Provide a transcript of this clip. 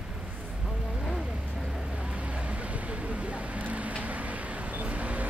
Aulanya udah.